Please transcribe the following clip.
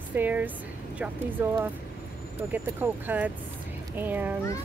Upstairs, drop these off, go get the cold cuts, and.